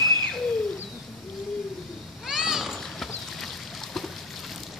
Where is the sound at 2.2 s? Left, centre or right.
Centre.